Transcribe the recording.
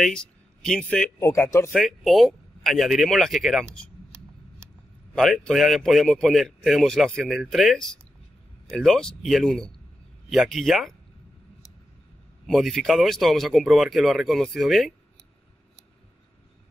15 o 14 o añadiremos las que queramos. ¿Vale? Todavía podemos poner, tenemos la opción del 3, el 2 y el 1. Y aquí ya, modificado esto, vamos a comprobar que lo ha reconocido bien.